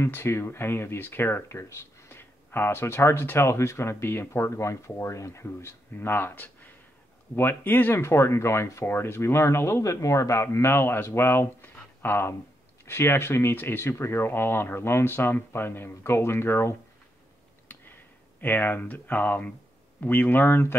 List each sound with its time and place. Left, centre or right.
0.0 s speech: left
17.7 s a sound: left
18.4 s speech: left